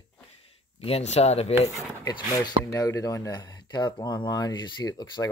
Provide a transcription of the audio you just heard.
The inside of it, it's mostly noted on the Teflon line. As you see, it looks like